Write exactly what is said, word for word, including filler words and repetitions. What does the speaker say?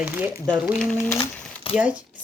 Дарує мені п'ять.